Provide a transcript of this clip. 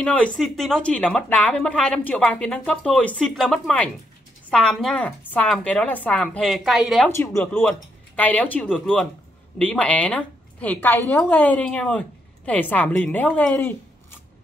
Ơi, xịt thì nó chỉ là mất đá với mất 200 triệu vàng tiền nâng cấp thôi. Xịt là mất mảnh. Xàm nha, xàm, cái đó là xàm, thề cay đéo chịu được luôn. Cay đéo chịu được luôn. Đi mà é ná, thề cay đéo ghê đi anh em ơi. Thề xàm lìn đéo ghê đi.